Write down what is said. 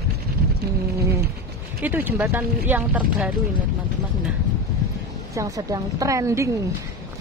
Itu jembatan yang terbaru ini teman-teman. Nah, yang sedang trending.